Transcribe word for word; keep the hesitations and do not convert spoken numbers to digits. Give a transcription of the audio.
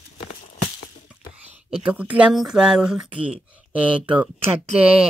えっと、こちらもスワロフスキー、えっと、茶系。